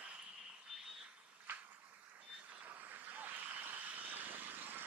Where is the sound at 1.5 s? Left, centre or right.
Right.